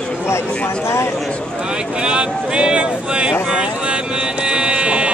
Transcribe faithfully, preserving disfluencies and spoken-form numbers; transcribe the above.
What, you want that? I got beer flavored lemonade.